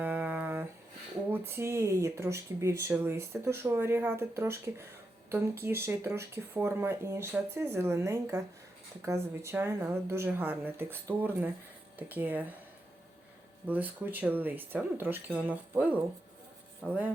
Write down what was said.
У цієї трошки більше листя, то що варігата трошки тонкіше і трошки форма інша. Це зелененька, така звичайна, але дуже гарне, текстурне, таке блискуче листя. Ну, трошки воно в пилу, але.